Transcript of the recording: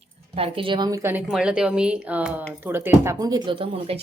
कारण की जेव्हा मी कणिक मळलं तेव्हा मी थोडं तेल टाकून घेतलं होतं, म्हणून काही.